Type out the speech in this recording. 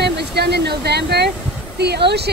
It was done in November. The ocean.